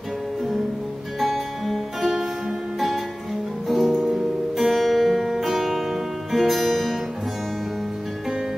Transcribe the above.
(no speech)